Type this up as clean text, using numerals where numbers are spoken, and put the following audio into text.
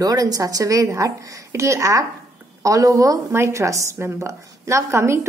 Load in such a way that it will act all over my truss member. Now coming to